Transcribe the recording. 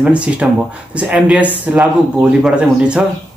System हो। त्यसो MDS लागू भोलिबाट चाहिँ हुनेछ।